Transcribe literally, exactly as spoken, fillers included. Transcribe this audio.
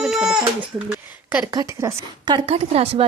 ఫలితాలు ఇస్తుంది. కర్కాటక రాశి. కర్కాటక రాశి వారి.